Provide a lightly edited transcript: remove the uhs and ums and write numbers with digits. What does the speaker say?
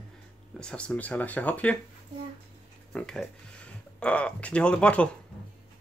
Let's have some Nutella. Shall I help you? Yeah. Okay. Can you hold the bottle?